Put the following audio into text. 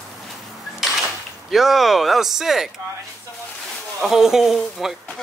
Yo, that was sick. I need someone to, Oh my.